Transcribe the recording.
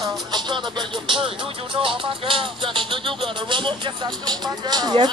I'm trying to bang your friend. Do you know my girl? Tell me, do you got a rubber? Yes, I do, my girl. Yes.